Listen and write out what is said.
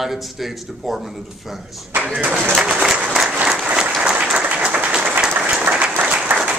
United States Department of Defense.